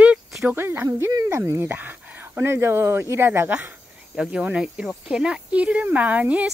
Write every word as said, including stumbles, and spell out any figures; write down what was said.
기록을 남긴답니다. 오늘도 일하다가 여기 오늘 이렇게나 일을 많이.